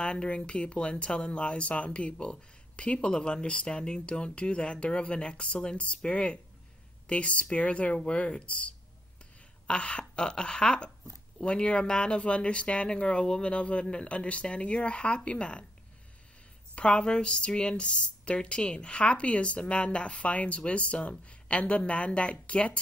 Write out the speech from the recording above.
Slandering people and telling lies on people. People of understanding don't do that. They're of an excellent spirit. They spare their words. When you're a man of understanding or a woman of an understanding, you're a happy man. Proverbs 3:13. Happy is the man that finds wisdom and the man that getteth.